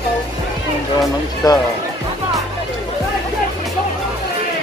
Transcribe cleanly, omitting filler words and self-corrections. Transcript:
Ang daan ng isda.